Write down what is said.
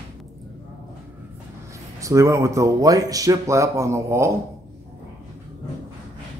So they went with the white shiplap on the wall.